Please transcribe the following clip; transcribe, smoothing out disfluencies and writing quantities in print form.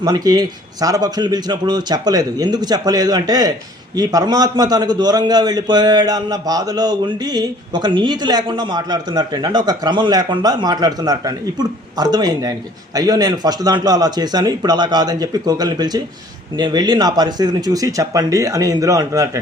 మనకి సారపక్షులు పిలిచినప్పుడు చెప్పలేదు. ఎందుకు చెప్పలేదు అంటే ఈ పరమాత్మ తనకు దూరంగా వెళ్ళిపోయాడు అన్న బాధలో ఉండి ఒక నీతి లేకుండా మాట్లాడుతున్నట్టండి. అంటే ఒక క్రమం లేకుండా మాట్లాడుతున్నట్టండి. ఇప్పుడు అర్థమైంది ఆయనకి, అయ్యో నేను ఫస్ట్ దాంట్లో అలా చేశాను, ఇప్పుడు అలా కాదని చెప్పి కోకిలని పిలిచి నేను వెళ్ళి నా పరిస్థితిని చూసి చెప్పండి అని ఇందులో అంటున్నట్టండి.